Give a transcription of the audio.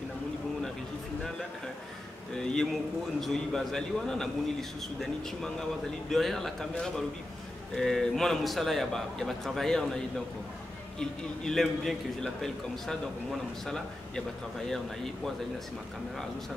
Namoni bongo na régie finale ye moko Nzoi bazali wana. Namoni lisusu Dani Chimanga bazali derrière la caméra. Balobi mwana mosala ya batravailleur na ye. Donc il aime bien que je l'appelle comme ça. Donc mwana mosala ya batravailleur na ye oyo Azali na nsima caméra azosala.